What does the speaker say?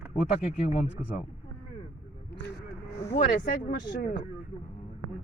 Отак, як я вам сказав. Боря, сядь в машину.